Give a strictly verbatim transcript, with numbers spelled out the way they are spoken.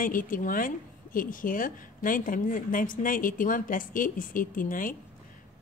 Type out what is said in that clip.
eighty-one, eight here. nine times, times nine, eighty-one plus eight is eighty-nine.